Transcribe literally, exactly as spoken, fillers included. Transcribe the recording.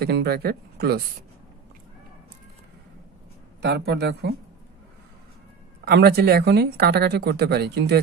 Second bracket close. তারপর দেখো, আমরা চাইলে এখনই কাটাকাটি করতে পারি, কিন্তু।